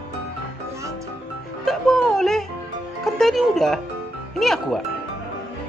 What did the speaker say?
Gak boleh. Kan tadi udah. Ini aku, Wak.